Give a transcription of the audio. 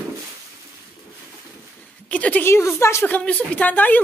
Git öteki yıldızı da aç bakalım Yusuf. Bir tane daha yıldız.